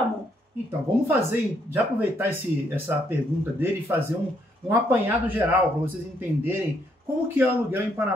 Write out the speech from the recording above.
Então, vamos fazer, já aproveitar essa pergunta dele e fazer um apanhado geral para vocês entenderem como que é o aluguel em Panamá.